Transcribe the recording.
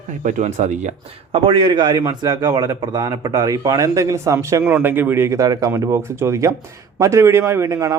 കൈപ്പറ്റുവാൻ സാധിക്കുക. അപ്പോൾ ഈ ഒരു കാര്യം മനസ്സിലാക്കുക, വളരെ പ്രധാനപ്പെട്ട അറിയിപ്പാണ്. എന്തെങ്കിലും സംശയങ്ങളുണ്ടെങ്കിൽ വീഡിയോയ്ക്ക് താഴെ കമൻറ്റ് ബോക്സിൽ ചോദിക്കാം. മറ്റൊരു വീഡിയോയുമായി വീണ്ടും കാണാം.